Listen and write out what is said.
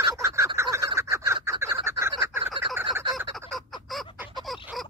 (no speech)